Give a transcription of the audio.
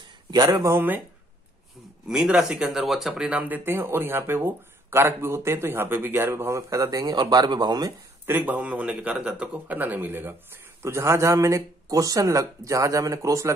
11वें भाव में मीन राशि के अंदर वो अच्छा परिणाम देते हैं और यहाँ पे वो कारक भी होते हैं, तो यहाँ पे भी 11वें भाव में फायदा देंगे और 12वें भाव में त्रिक भाव में होने के कारण जातक को फायदा नहीं मिलेगा। तो जहां जहां मैंने क्रॉस।